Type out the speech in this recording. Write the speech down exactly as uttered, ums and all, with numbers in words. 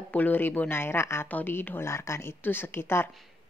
Puluh ribu naira atau didolarkan itu sekitar.